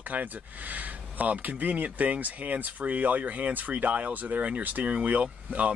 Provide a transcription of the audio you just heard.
Kinds of convenient things, hands-free, all your hands-free dials are there on your steering wheel.